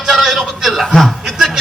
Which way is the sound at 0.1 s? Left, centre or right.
Centre.